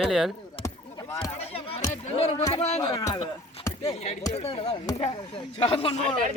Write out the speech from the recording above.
வேலையால்.